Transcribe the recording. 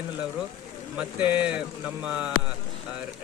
ಅವರು ಮತ್ತೆ ನಮ್ಮ.